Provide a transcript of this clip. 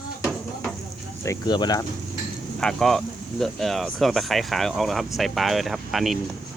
ใส่เกลือไปแล้วครับ ผักก็เลือกเครื่องตะไคร้ขาออกนะครับ ใส่ปลาเลยนะครับปลานิล